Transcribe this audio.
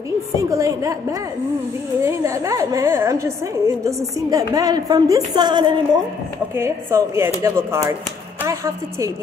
Being single ain't that bad. It ain't that bad, man. I'm just saying, it doesn't seem that bad from this side anymore. Okay, so yeah, the Devil card. I have to take